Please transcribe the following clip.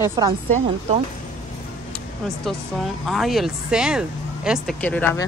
Es francés, entonces. Estos son... Ay, el sed. Este quiero ir a ver.